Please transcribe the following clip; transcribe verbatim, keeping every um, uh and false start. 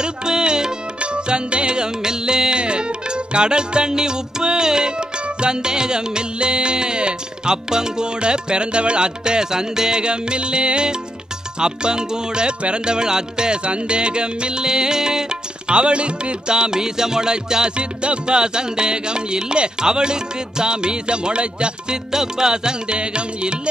கருப்பு சந்தேகம் இல்லே, கடல் தண்ணி உப்பு சந்தேகம் இல்லே, அப்பங்கூட பிறந்தவள் அத்தை சந்தேகம் இல்லே, அப்பங்கூட பிறந்தவள் அத்தை சந்தேகம் இல்லே, அவளுக்கு தாம் மீச முளைச்சா சித்தப்பா சந்தேகம் இல்லை, அவளுக்கு தாம் மீச முளைச்சா சித்தப்பா சந்தேகம் இல்லை.